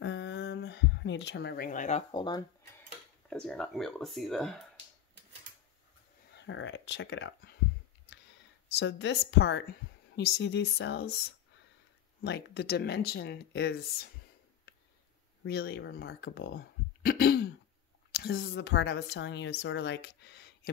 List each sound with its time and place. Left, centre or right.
0.0 s a sound: left; by 2.4 s centre
3.3 s speech: centre
6.3 s speech: left
8.7 s a woman's voice: left
12.2 s a woman's voice: left
15.4 s a woman's voice: left